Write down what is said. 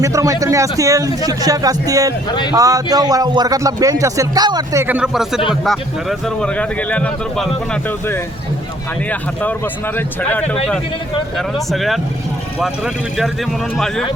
मित्रमैत्रिणी असतील, शिक्षक असतील, त्या वर्गातला बेंच असेल, काय वाटतं एकंदर परिस्थिती बघता? खरं तर वर्गात गेल्यानंतर बालपण आठवतंय आणि हातावर बसणारे छडे आठवतात, कारण सगळ्यात वात्रट विद्यार्थी म्हणून माझी.